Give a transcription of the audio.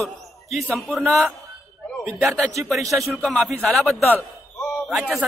की संपूर्ण विद्यार्थ्यांची परीक्षा शुल्क माफी झाल्याबद्दल राज्य.